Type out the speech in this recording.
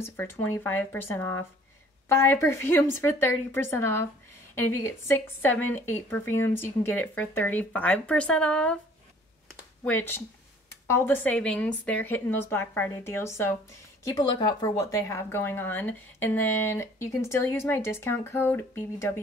For 25% off, 5 perfumes for 30% off, and if you get 6, 7, 8 perfumes, you can get it for 35% off, which all the savings, they're hitting those Black Friday deals, so keep a lookout for what they have going on. And then you can still use my discount code BBW.